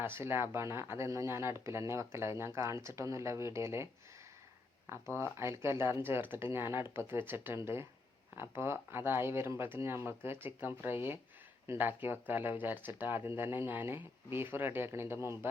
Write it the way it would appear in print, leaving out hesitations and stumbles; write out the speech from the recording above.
Gas ലാഭമാണ്. അതെന്നും ഞാൻ അടുപ്പിൽ തന്നെ വെക്കല, ഞാൻ കാണിച്ചിട്ടൊന്നുമില്ല വീഡിയോയിൽ. അപ്പോൾ അതിലേക്ക് എല്ലാവരും ചേർത്തിട്ട് ഞാൻ അടുപ്പത്ത് വെച്ചിട്ടുണ്ട്. അപ്പോൾ അതായി വരുമ്പോഴത്തേന് നമ്മൾക്ക് ചിക്കൻ ഫ്രൈ ഉണ്ടാക്കി വെക്കാമല്ലോ വിചാരിച്ചിട്ട് ആദ്യം തന്നെ ഞാൻ ബീഫ് റെഡിയാക്കണതിന്റെ മുമ്പ്.